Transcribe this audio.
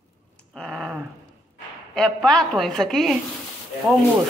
Ah. É pato isso aqui? É. Ô, moço.